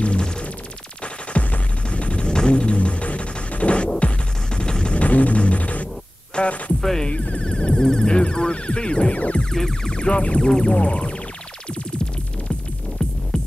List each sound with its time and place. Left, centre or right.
0.0 s a sound: left
1.0 s music: left
4.9 s a sound: left
6.8 s music: centre
7.1 s music: left
9.5 s music: centre
9.9 s music: left